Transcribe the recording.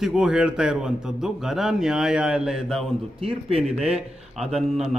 ಇವತ್ತಿಗೂ ಹೇಳ್ತಾ ಇರುವಂಥದ್ದು ಘನ ನ್ಯಾಯಾಲಯದ ಒಂದು ತೀರ್ಪೇನಿದೆ ಅದನ್ನು.